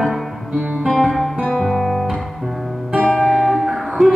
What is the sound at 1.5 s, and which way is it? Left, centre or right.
Guitar, centre.